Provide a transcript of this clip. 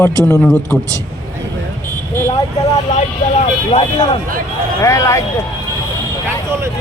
জন্য অনুরোধ করছি।